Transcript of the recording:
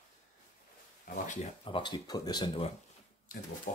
I've actually put this into a box.